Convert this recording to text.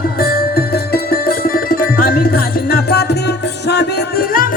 আমি খাজনা পাতি সবে দিলাম।